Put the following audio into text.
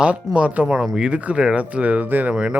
ஆத்மார்த்தமாக நம்ம இருக்கிற இடத்துல இருந்தே நம்ம என்ன